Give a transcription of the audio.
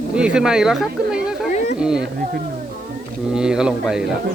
นี่ขึ้นมาอีกแล้วครับ ขึ้นมาอีกแล้วครับ นี่ นี่ก็ลงไปอีกแล้ว